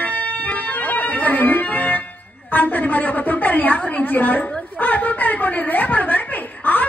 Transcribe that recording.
అంతటి మరి ఒక తుంటరిని ఆశ్రయించినారు. ఆ తుంటరి కొన్ని రేపలు గడిపి ఆ.